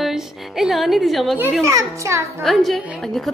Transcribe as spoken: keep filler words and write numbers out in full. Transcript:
Ela ne diyeceğim bak biliyor musun? Yapacağız? Önce ay ne kadar